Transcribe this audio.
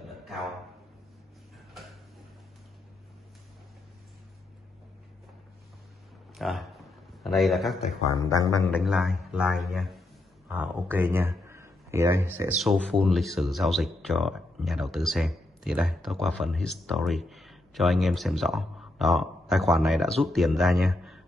Cao. Rồi, ở đây là các tài khoản đang đánh like nha. Ok nha. Thì đây sẽ show full lịch sử giao dịch cho nhà đầu tư xem. Thì đây, tôi qua phần history cho anh em xem rõ. Đó, tài khoản này đã rút tiền ra nha.